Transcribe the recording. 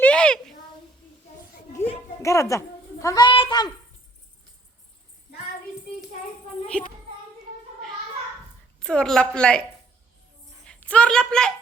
घरात जा. थांब ए, थांब. चोर लपलाय, चोर लपलाय.